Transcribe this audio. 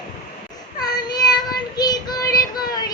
আমি এখন কি করে করি?